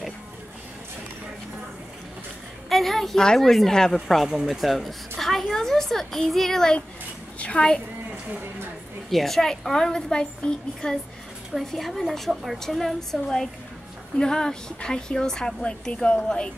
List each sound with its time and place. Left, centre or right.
2.7 s a sound: centre
3.2 s a woman's voice: centre
4.3 s a woman's voice: centre
7.3 s a woman's voice: left
9.1 s a woman's voice: centre
11.7 s a woman's voice: centre